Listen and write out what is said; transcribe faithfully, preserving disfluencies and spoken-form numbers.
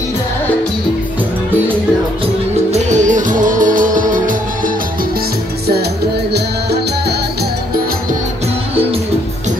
राति कुन दिन फुल्ने हो। संसार।